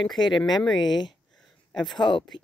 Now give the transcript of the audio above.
And create a memory of hope.